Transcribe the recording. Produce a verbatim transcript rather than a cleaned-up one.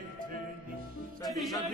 Nicht.